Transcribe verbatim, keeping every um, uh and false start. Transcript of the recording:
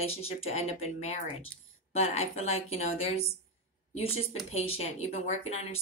Relationship to end up in marriage. But I feel like, you know, there's, you've just been patient. You've been working on yourself.